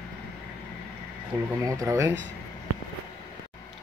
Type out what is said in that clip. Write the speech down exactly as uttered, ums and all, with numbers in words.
Colocamos otra vez.